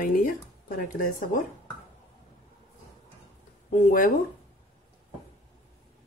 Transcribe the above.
Vainilla para que le dé sabor. Un huevo.